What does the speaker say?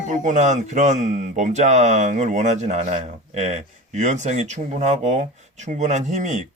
불끈한 그런 몸장을 원하진 않아요. 예, 유연성이 충분하고 충분한 힘이.